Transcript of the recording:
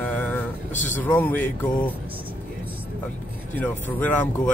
This is the wrong way to go. You know, for where I'm going.